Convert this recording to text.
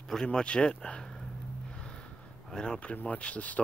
Pretty much it. I know pretty much the